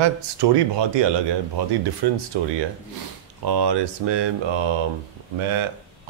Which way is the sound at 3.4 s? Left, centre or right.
Right.